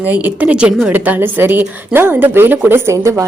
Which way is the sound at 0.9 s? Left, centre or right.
Right.